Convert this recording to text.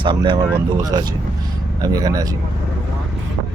সামনে আমার বন্ধু বসে আছে, আমি এখানে আছি।